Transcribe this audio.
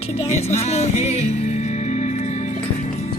To dance with me.